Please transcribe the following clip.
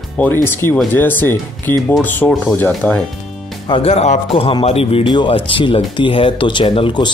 और इसकी वजह से कीबोर्ड शॉर्ट हो जाता है। अगर आपको हमारी वीडियो अच्छी लगती है तो चैनल को।